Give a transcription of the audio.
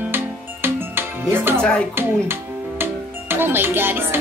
Mr. Tycoon. Oh my God, it's